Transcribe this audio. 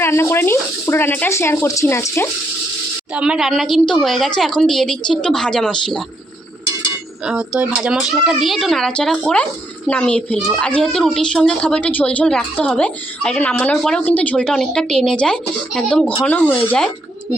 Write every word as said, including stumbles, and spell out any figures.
রান্না করে নিই, পুরো রান্নাটা শেয়ার করছি না আজকে। তো আমার রান্না কিন্তু হয়ে গেছে। এখন দিয়ে দিচ্ছি একটু ভাজা মশলা। তো এই ভাজা মশলাটা দিয়ে একটু নাড়াচাড়া করে নামিয়ে ফেলবো। আর যেহেতু রুটির সঙ্গে খাবো, একটু ঝোল ঝোল রাখতে হবে। আর এটা নামানোর পরেও কিন্তু ঝোলটা অনেকটা টেনে যায়, একদম ঘন হয়ে যায়।